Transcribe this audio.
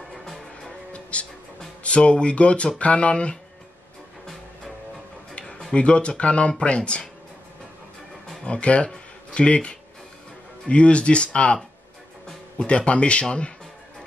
So we go to Canon, Print. Okay, click use this app with a permission.